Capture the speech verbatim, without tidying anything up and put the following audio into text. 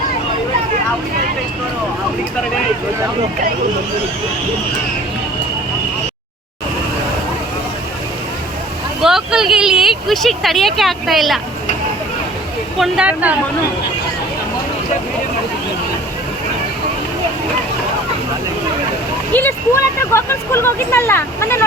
ಗೋಕುಲ್ಗೆ ಇಲ್ಲಿ ಖುಷಿಗೆ ತಡಿಯಕ್ಕೆ ಆಗ್ತಾ ಇಲ್ಲ, ಕುಣ್ದಾಡ್ತಾ. ಇಲ್ಲಿ ಸ್ಕೂಲ್ ಹತ್ರ ಗೋಕುಲ್ ಸ್ಕೂಲ್ಗೆ ಹೋಗಿದ್ನಲ್ಲ ಮೊನ್ನೆ.